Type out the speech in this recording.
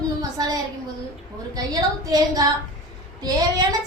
மசாலா அரைக்கும் போது ஒரு கையளவு தேங்காய், தேவையான.